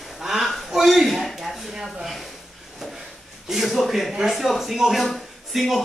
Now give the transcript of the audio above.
Ah, oi. That's an elbow. Get your hook in. First hook, single hook, single.